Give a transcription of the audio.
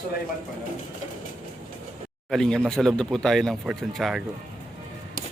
Sulaiman pala. Kalingap, nasa loob na po tayo ng Fort Santiago.